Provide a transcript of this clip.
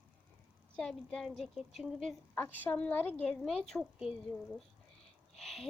Şöyle bir tane ceket. Çünkü biz akşamları gezmeye çok geziyoruz.